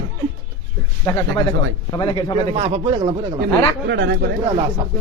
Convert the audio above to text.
দেখো সবাই, দেখো সবাই, দেখেন সবাই দেখেন। পড়ে গেলাম, পড়ে গেলাম। পুরাটা না করে। পুরা।